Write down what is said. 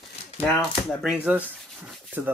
Now, that brings us to the